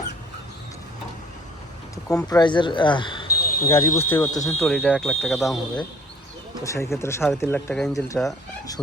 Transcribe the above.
তো কম প্রাইজের গাড়ি বুঝতেই পারতেছেন, ট্রলিটা 1 লাখ টাকা দাম হবে। তো সেই ক্ষেত্রে 3.5 লাখ টাকা ইঞ্জিনটা।